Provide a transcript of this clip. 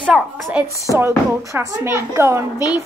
Socks, it's so cool, trust me. Go on.